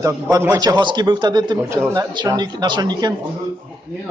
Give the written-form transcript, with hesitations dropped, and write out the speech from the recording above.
To pan Wojciechowski był wtedy tym naczelnikiem?